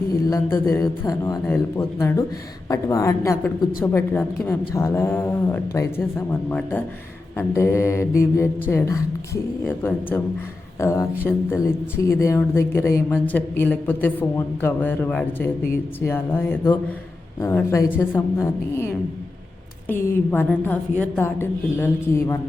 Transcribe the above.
ఇల్లంతా తిరుగుతాను అని వెళ్ళిపోతున్నాడు. బట్ వాడిని అక్కడ కూర్చోబెట్టడానికి మేము చాలా ట్రై చేసామన్నమాట. అంటే డీవియేట్ చేయడానికి కొంచెం అక్షంతలు ఇచ్చి దేవుడి దగ్గర ఏమని చెప్పి, లేకపోతే ఫోన్ కవర్ వాడి చేతికి ఇచ్చి అలా ఏదో ట్రై చేసాం. కానీ ఈ 1.5 ఇయర్ దాటిన పిల్లలకి 1.